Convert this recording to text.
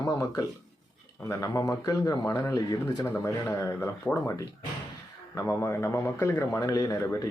நம்ம மக்கள், அந்த நம்ம மக்களுங்கிற மனநிலை இருந்துச்சுன்னா அந்த மாதிரியான இதெல்லாம் போட மாட்டீங்க. நம்ம மக்களுங்கிற மனநிலையை நிறைய பேர்ட்ட.